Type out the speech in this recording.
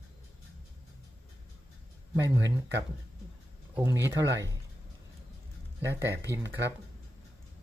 ไม่เหมือนกับ องค์นี้เท่าไหร่ แล้วแต่พิมพ์ครับ